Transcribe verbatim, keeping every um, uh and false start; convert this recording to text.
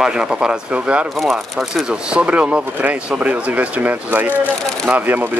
Página Paparazzi Ferroviário, vamos lá. Tarcísio, sobre o novo trem, sobre os investimentos aí na Via Mobilidade.